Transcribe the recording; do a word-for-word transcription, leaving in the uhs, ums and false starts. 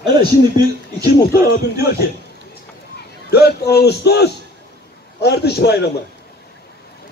Evet, şimdi bir iki muhtar abim diyor ki dört Ağustos Ardıç Bayramı.